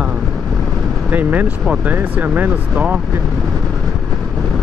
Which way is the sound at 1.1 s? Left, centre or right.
Right.